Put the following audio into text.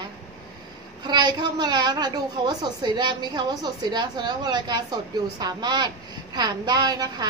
ใครเข้ามาแล้วนะคะดูคำว่าสดสีแดงมีคำว่าสดสีแดงแสดงว่ารายการสดอยู่สามารถถามได้นะคะ